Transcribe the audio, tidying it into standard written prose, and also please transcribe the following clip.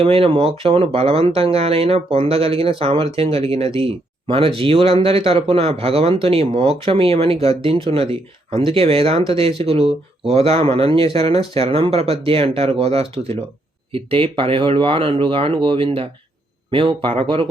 మోక్షమును బలవంతంగానైనా పొందగలిగిన సామర్థ్యం కలిగినది. మన జీవులందరి తరపున భగవంతుని మోక్షమీయమని గద్దించున్నది. అందుకే వేదాంత దేశికులు గోదామనన్య శరణ శరణం ప్రపద్యే అంటారు గోదాస్తుతిలో. ఇత్తై పరహొళ్వాన్ అన్రుగాన్ గోవింద. మేము పరకొరకు.